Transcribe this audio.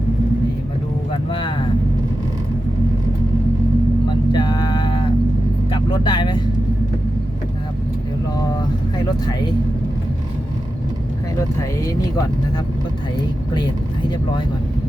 นี่มาดูกันว่า มันจะ กลับรถได้ไหม นะครับ เดี๋ยวรอให้รถไถ นี่ก่อนนะครับ รถไถเกรดให้เรียบร้อยก่อน